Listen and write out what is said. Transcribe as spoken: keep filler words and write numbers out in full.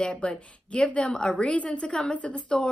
But give them a reason to come into the store.